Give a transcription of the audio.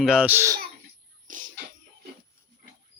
গাছ।